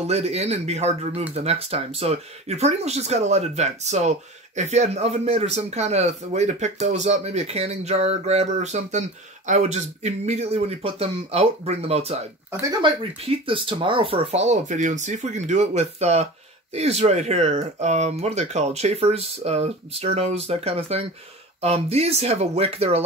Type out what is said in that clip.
Lid in and be hard to remove the next time. So you pretty much just got to let it vent. So if you had an oven mitt or some kind of way to pick those up, maybe a canning jar grabber or something, I would just immediately when you put them out, bring them outside. I think I might repeat this tomorrow for a follow-up video and see if we can do it with these right here. What are they called? Chafers, sternos, that kind of thing. These have a wick. They're